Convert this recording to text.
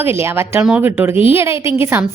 ഇല്ലേ, ആ വറ്റൽമുളക് ഇട്ട് കൊടുക്കുക. ഈ ഇടയായിട്ട് എനിക്ക്.